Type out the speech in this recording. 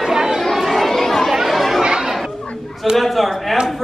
So that's our F.